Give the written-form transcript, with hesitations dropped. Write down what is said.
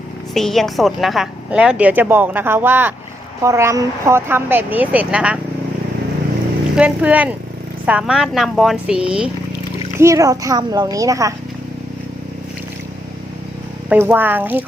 สียังสดนะคะ แล้วเดี๋ยวจะบอกนะคะว่าพอทำแบบนี้เสร็จนะคะ เพื่อนๆสามารถนำบอนสี ที่เราทำเหล่านี้นะคะ ไปวางให้